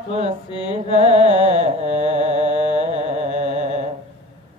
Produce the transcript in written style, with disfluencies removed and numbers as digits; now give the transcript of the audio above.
सी है।